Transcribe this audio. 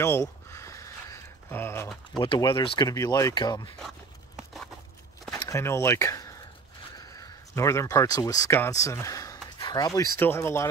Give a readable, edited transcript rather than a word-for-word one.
Know what the weather's going to be like. I know like northern parts of Wisconsin probably still have a lot